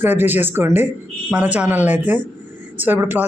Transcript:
Subscribe చేసేసుకోండి మన channel అయితే. సో ఇప్పుడు.